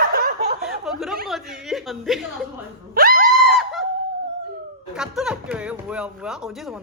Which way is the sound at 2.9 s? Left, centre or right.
Right.